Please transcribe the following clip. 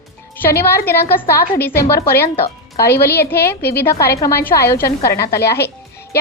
शनिवार दिनांक 7 डिसेंबर पर्यंत काळीवली येथे विविध कार्यक्रमांचे आयोजन करण्यात आले आहे. या.